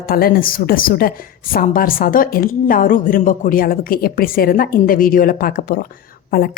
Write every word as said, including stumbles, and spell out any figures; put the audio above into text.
தலைன்னு சுட சுட சாம்பார் சாதம் எல்லாரும் விரும்பக்கூடிய அளவுக்கு எப்படி செய்கிறதுனா இந்த வீடியோவில் பார்க்க போகிறோம். வழக்கம்.